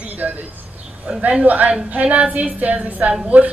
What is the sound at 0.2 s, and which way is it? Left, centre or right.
A woman's voice, right.